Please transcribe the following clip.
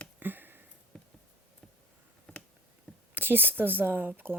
Чисто за обкладинку.